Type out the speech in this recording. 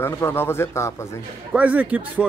Para novas etapas, hein? Quais equipes foram?